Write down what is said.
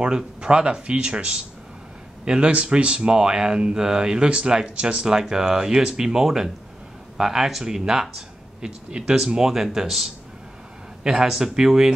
For the product features, it looks pretty small and it looks like just like a USB modem, but actually not. It does more than this. It has a built-in